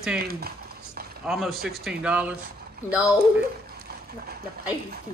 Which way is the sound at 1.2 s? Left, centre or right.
Centre.